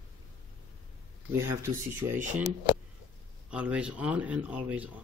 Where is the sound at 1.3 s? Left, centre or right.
Centre.